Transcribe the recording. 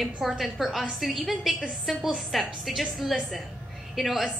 Important for us to even take the simple steps to just listen. You know, as